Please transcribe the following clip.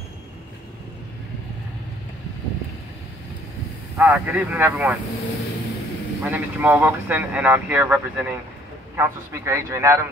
Good evening, everyone. My name is Jamal Wilkerson, and I'm here representing Council Speaker Adrienne Adams.